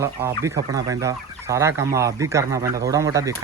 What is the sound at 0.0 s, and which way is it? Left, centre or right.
Speech, centre.